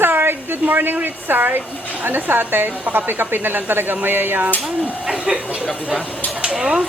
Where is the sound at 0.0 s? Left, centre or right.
Right.